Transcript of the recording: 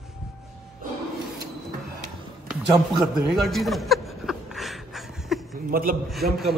Jump कर देंगे गाड़ी ने, मतलब जंप का।